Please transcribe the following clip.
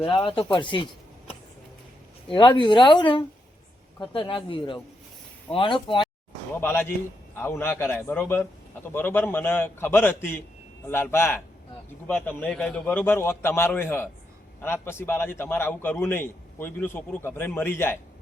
બીવરાવા તો પડશે જ. એવા બીવરાવું ને, ખતરનાક બીવરાવું ઓનો. જો બાલાજી, આવું ના કરાય, બરોબર? આ તો બરોબર મને ખબર હતી. લાલભા, જીગુબા, તમને કહી દો, બરોબર? વખ તમારો હ. અને આજ પછી બાલાજી તમારે આવું કરવું નહીં. કોઈ બીનું છોકરું ગભરાઈને મરી જાય.